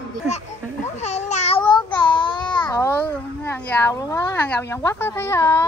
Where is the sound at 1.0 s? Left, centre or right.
Centre.